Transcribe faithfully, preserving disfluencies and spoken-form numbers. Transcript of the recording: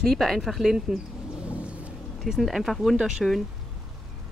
Ich liebe einfach Linden. Die sind einfach wunderschön.